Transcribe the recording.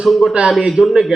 প্রসঙ্গটা আমি এই জন্য।